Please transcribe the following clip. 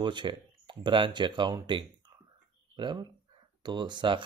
છે branch accounting, બરાબર? તો શાખા.